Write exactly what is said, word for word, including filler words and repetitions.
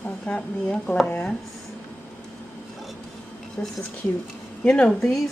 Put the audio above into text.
I got me a glass. This is cute. You know, these